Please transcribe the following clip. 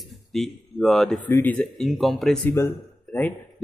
The fluid is incompressible, right?